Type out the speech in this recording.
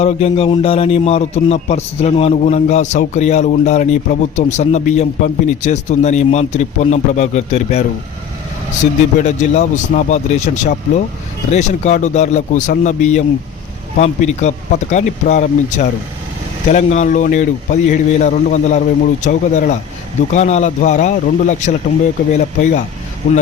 ఆరోగ్యంగా ఉండాలని, మారుతున్న పరిస్థితులను అనుగుణంగా సౌకర్యాలు ఉండాలని ప్రభుత్వం సన్న బియ్యం పంపిణీ చేస్తుందని మంత్రి పొన్నం ప్రభాకర్ తెలిపారు. సిద్దిపేట జిల్లా హుస్నాబాద్ రేషన్ షాప్లో రేషన్ కార్డుదారులకు సన్న బియ్యం పంపిణీ పథకాన్ని ప్రారంభించారు. తెలంగాణలో నేడు 17,263 చౌక ధరల దుకాణాల ద్వారా 2,91,000 పైగా ఉన్న.